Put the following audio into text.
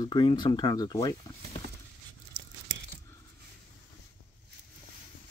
Green, sometimes it's white.